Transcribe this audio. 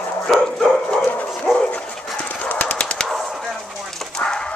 Got a warning.